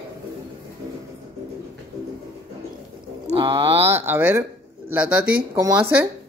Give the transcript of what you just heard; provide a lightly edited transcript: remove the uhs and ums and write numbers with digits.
Ah, a ver, la Tati, ¿cómo hace?